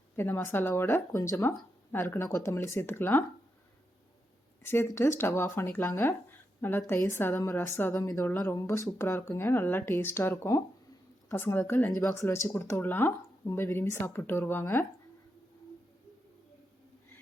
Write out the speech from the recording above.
இந்த மசாலாவோட கொஞ்சமாக நறுக்குன கொத்தமல்லி சேர்த்துக்கலாம். சேர்த்துட்டு ஸ்டவ் ஆஃப் பண்ணிக்கலாங்க. நல்லா தயிர் சாதம், ரச சாதம் இதெல்லாம் ரொம்ப சூப்பராக இருக்குங்க. நல்லா டேஸ்ட்டாக இருக்கும். பசங்களுக்கு லஞ்ச் பாக்ஸில் வச்சு கொடுத்து விடலாம். ரொம்ப விரும்பி சாப்பிட்டு வருவாங்க.